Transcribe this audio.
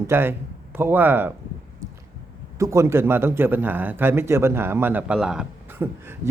ใจ เพราะว่า ทุกคนเกิดมาต้องเจอปัญหา ใครไม่เจอปัญหามันอะประหลาด